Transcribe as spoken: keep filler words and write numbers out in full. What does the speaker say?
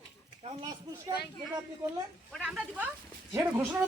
এখন লাস্ট পুরস্কার যেটা আপনি করলেন, ওটা আমরা দিব। সেটা ঘোষণা।